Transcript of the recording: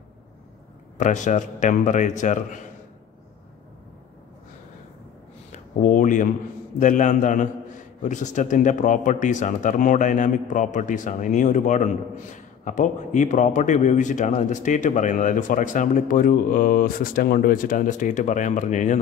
Pressure, temperature, volume, ഇതെല്ലാം എന്താണ്? ഒരു സിസ്റ്റത്തിന്റെ പ്രോപ്പർട്ടീസാണ്, തെർമോഡൈനാമിക് പ്രോപ്പർട്ടീസാണ്. ഇനിയും ഒരുപാടുണ്ട്. അപ്പോൾ ഈ പ്രോപ്പർട്ടി ഉപയോഗിച്ചിട്ടാണ് അതിന്റെ സ്റ്റേറ്റ് പറയുന്നത്. അതായത് ഫോർ എക്സാമ്പിൾ ഇപ്പോൾ ഒരു സിസ്റ്റം കൊണ്ട് വെച്ചിട്ട് അതിന്റെ സ്റ്റേറ്റ് പറയാൻ പറഞ്ഞു കഴിഞ്ഞാൽ.